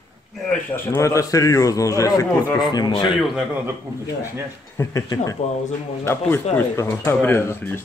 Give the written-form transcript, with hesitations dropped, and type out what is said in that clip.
Сейчас Ну это серьезно уже, если куртку снимает. Серьезно, надо курточку снять. На паузу можно Да пусть там обрежешь лишнее.